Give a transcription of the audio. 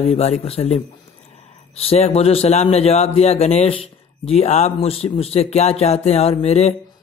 बारिक वसल्लम। शेख बदरुस्सलाम ने जवाब दिया, गणेश जी आप मुझसे क्या चाहते हैं और मेरे